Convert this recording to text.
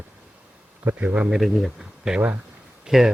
ก็ถือว่าไม่ได้เงียบครับแต่ว่าแค่